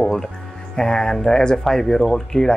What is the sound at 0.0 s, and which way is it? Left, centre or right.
Music, centre.